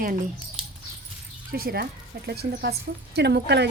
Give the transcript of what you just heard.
అండి. చూసిరా ఎట్లా వచ్చిందో పసుపు? చిన్న ముక్కలు.